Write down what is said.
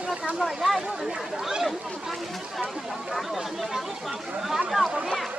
300ได้ด้วย